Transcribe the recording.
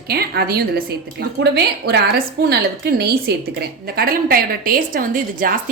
அதையும் இதில் சேர்த்துக்கலாம். இது கூடவே ஒரு அரை ஸ்பூன் அளவுக்கு நெய் சேர்த்துக்கிறேன். இந்த கடலை மிட்டாயோட டேஸ்ட்டை வந்து இது ஜாஸ்தி.